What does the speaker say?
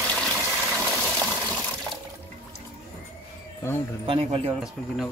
पानी एक बाल्टी और।